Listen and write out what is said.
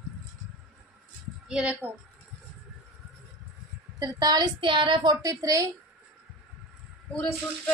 ये देखो 43 तैयार है, 43 पूरे सूट पे।